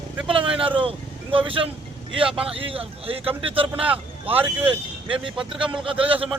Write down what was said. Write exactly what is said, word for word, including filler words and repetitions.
విఫలమైనారు. ఇంకో విషయం, ఈ మన ఈ ఈ కమిటీ తరపున వారికి మేము ఈ పత్రికా మూలకంగా తెలియజేస్తామంటే.